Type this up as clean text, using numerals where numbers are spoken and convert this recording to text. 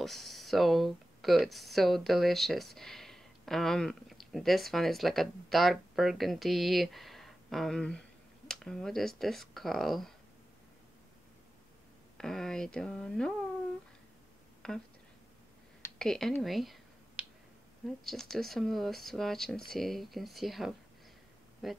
So good, so delicious. This one is like a dark burgundy. What is this called? I don't know. Okay, anyway, let's just do some little swatch and see. You can see how wet.